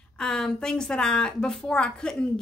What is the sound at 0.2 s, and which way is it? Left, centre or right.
A woman's voice, centre.